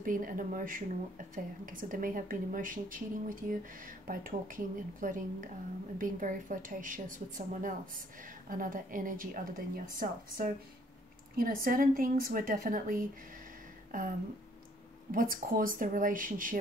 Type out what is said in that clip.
Been an emotional affair. Okay, so they may have been emotionally cheating with you by talking and flirting and being very flirtatious with someone else, another energy other than yourself. So, you know, certain things were definitely what's caused the relationship.